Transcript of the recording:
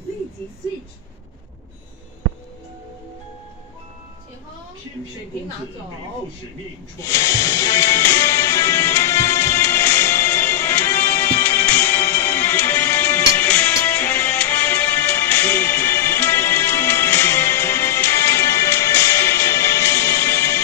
立即 switch。请喝，水瓶拿走。使命。